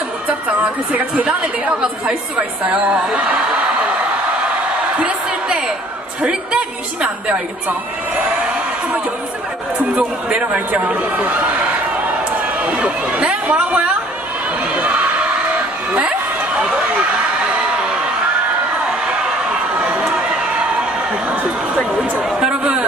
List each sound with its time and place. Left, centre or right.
0.5 s a woman's voice: right
4.9 s a sound: centre
6.2 s a woman's voice: right
9.9 s a woman's voice: right
14.7 s crowd: right
15.9 s a sound: right
19.8 s run: right
22.4 s speech: centre